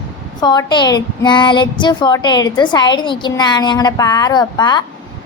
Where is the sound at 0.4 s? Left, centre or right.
Centre.